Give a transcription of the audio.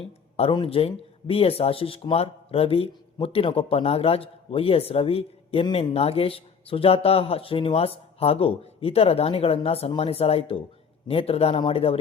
Arun Jain, BS Ashish Kumar, Ravi, Muttinakoppa Nagaraj, YS Ravi, MN Nagesh, Sujatha Srinivas ಹಾಗೂ ಇತರ ದಾನಿಗಳನ್ನು ಸನ್ಮಾನಿಸಲಾಯಿತು. ನೇತ್ರದಾನ ಮಾಡಿದವರಿಗೆ.